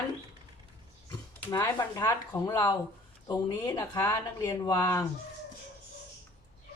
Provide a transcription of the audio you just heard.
ไม้บรรทัดของเราตรงนี้นะคะนักเรียนวาง